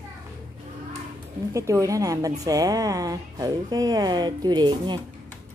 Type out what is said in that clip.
Cái chui đó nè, mình sẽ thử cái chui điện nha.